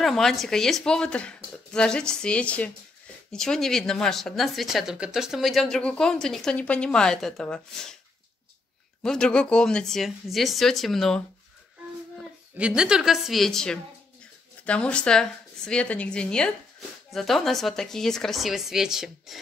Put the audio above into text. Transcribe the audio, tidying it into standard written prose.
Романтика. Есть повод зажечь свечи. Ничего не видно, Маш. Одна свеча только. То, что мы идем в другую комнату, никто не понимает этого. Мы в другой комнате. Здесь все темно. Видны только свечи. Потому что света нигде нет. Зато у нас вот такие есть красивые свечи.